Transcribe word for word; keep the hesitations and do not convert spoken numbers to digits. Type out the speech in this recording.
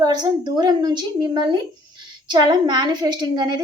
Person దూరం నుంచి మిమ్మల్ని చాలా మేనిఫెస్టింగ్ అనేది.